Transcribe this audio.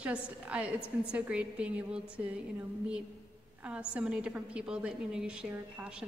It's been so great being able to meet so many different people that you share a passion.